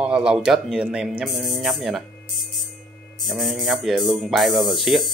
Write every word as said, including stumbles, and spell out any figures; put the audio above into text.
lâu chết như anh em nhấp nhấp nha nè, nhấp nhấp về luôn bay lên là xiết.